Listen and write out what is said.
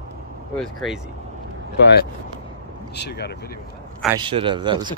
It was crazy. But You should have got a video of that. I should have. That was